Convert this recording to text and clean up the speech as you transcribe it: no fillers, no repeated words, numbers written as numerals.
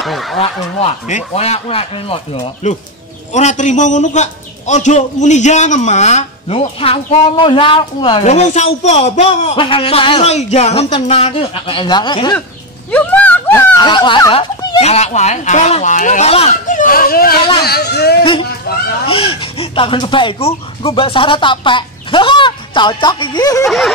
Ora trimo. Ora trimo yo. Lho, ora trimo ngono kok. Aja muni jangan, Mak. Lho, saupomo ya aku. Lha wong saupama kok. Tak kira jangan tenan. Yo Mak aku. Arek wae. Arek wae. Arek wae. Kalah. Kalah. Takon kebak iku, engko Mbak Sarah tak pek. Cocok iki.